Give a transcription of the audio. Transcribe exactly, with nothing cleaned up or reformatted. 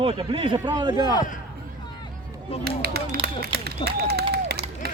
Мотя, ближе, правая нога.